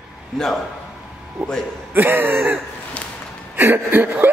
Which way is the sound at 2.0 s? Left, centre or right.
Right.